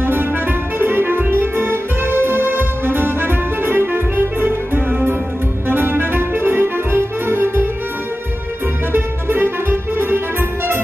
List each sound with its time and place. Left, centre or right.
0.0 s music: right
8.9 s music: right